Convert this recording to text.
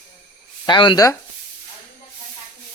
काय म्हणतं?